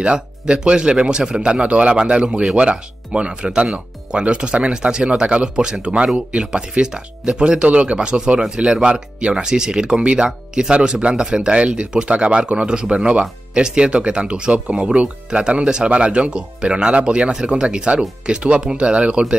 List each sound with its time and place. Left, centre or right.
0.0 s speech: right